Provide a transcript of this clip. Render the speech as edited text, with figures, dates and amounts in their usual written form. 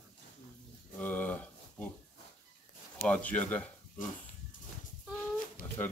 Bu faciədə öz nətər.